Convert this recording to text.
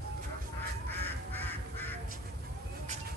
(no speech)